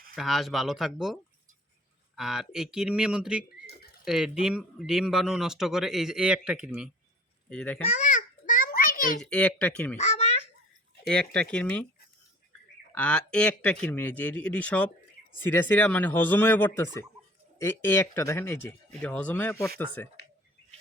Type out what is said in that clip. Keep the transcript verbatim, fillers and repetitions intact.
হাঁস ভালো থাকবো। আর এই কৃমি মন্ত্রী ডিম ডিম বানু নষ্ট করে। এই যে এই একটা কৃমি, এই যে দেখেন, এই যে এই একটা কৃমি, এই একটা কৃমি আর এই একটা কৃমি, এই যে এটি- এটি সব সিরা সিরা মানে হজম হয়ে পড়তেছে। এই এই একটা দেখেন, এই যে এটি হজম হয়ে পড়তেছে।